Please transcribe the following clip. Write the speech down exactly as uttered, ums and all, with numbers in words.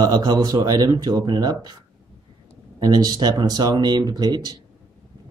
A cover store item to open it up, and then just tap on a song name to play it.